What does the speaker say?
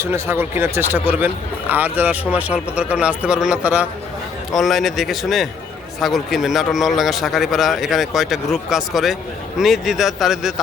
শুনে ছাগল কেনার চেষ্টা করবেন। আর যারা সময় স্বল্পতার কারণে আসতে পারবেন না, তারা অনলাইনে দেখে শুনে ছাগল কিনবেন। নাটোর নলডাঙ্গা শাঁখারিপাড়া এখানে কয়েকটা গ্রুপ কাজ করে, নির্দ্বিধায় তাদের।